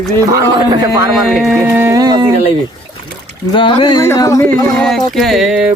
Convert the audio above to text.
জীবনে যারে আমি একে।